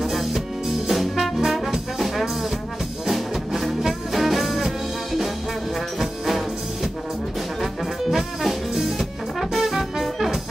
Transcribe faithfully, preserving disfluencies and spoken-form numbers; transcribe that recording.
(no speech)